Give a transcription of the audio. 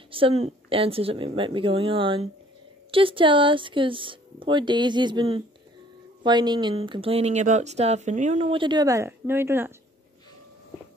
Some answers that might be going on, just tell us, because poor Daisy's been whining and complaining about stuff, and we don't know what to do about it. No, we do not.